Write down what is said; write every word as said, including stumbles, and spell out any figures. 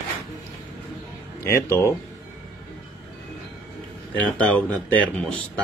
Ito, tinatawag na thermostat.